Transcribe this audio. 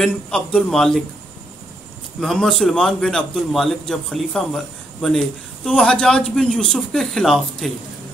बिन अब्दुल मालिक, मोहम्मद सुलेमान बिन अब्दुल मालिक जब खलीफा बने तो वो हज्जाज बिन यूसुफ के ख़िलाफ़ थे।